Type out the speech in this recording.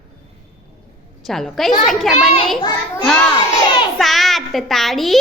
ચાલો, કઈ સંખ્યા બની? હા, 7. તાળી.